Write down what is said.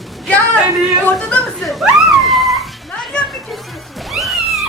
Gel. Ortada mısın? Nereden mi kesiyorsun?